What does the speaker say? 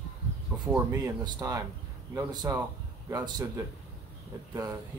before me in this time. Notice how God said that